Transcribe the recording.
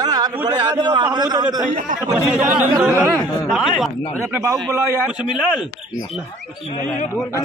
अरे अपने बाबू को बुलाओ यार। कुछ मिलल?